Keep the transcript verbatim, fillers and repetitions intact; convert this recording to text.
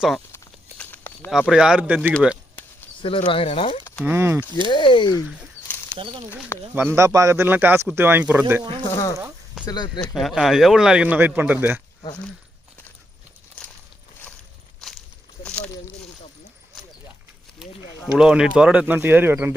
அப்புறம் யாரும் தெரிஞ்சுக்குவேன். சிலர் வாங்குறேனா? ம். ஏய். வந்தால் பார்க்கறது, இல்லைன்னா காசு குத்தி வாங்கி போடுறது. சிலர். எவ்வளோ நாளைக்கு இன்னும் வெயிட் பண்ணுறது? இவ்வளோ நீ தொரடு எடுத்துட்டு ஏறி வெட்டுறேன்.